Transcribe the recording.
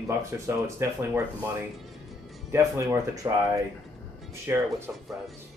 Bucks or so. It's definitely worth the money. Definitely worth a try. Share it with some friends.